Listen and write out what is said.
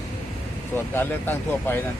ส่วนการเลือกตั้งทั่วไปนั้น